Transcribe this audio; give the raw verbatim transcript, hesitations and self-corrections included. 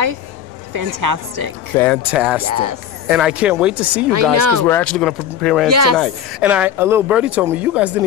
Fantastic. Fantastic. Yes. And I can't wait to see you guys because we're actually going to prepare Yes. tonight. And I, a little birdie told me you guys didn't.